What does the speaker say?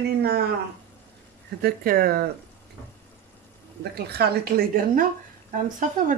لينا هذاك الخليط اللي درنا صافي.